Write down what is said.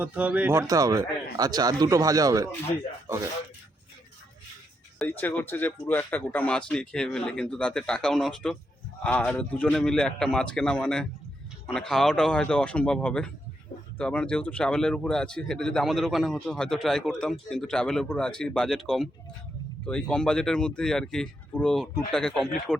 হবে। ভর্তা হবে, আচ্ছা, আর দুটো ভাজা হবে। ওকে। ইচ্ছে করছে যে পুরো একটা গোটা মাছ নিয়ে খেয়ে ফেলে, কিন্তু তাতে টাকাও নষ্ট, আর দুজনে মিলে একটা মাছ কেনা মানে মানে খাওয়াটাও হয়তো অসম্ভব হবে। তো আমরা যেহেতু ট্রাভেলের উপরে আছি, এটা যদি আমাদের ওখানে হতো হয়তো ট্রাই করতাম, কিন্তু ট্রাভেলের উপরে আছি, বাজেট কম, তো এই কম বাজেটের মধ্যেই আর কি পুরো ট্যুরটাকে কমপ্লিট।